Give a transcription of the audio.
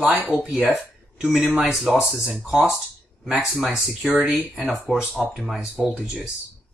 Apply OPF to minimize losses and cost, maximize security, and of course optimize voltages.